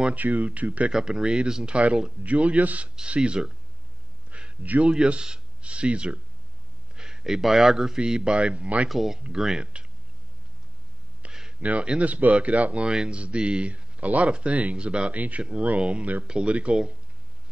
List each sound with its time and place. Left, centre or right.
0.1 s speech: right
0.9 s speech: centre; by 2.9 s right
3.0 s speech: right
4.3 s a sound: right
4.8 s speech: right
7.2 s speech: centre
7.7 s speech: centre; by 8.8 s right
8.8 s speech: centre
9.6 s speech: right
11.2 s a sound: right
11.6 s speech: right
12.8 s speech: right
15.1 s speech: right
16.3 s speech: right